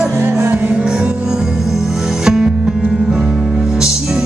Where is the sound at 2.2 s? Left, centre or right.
Centre.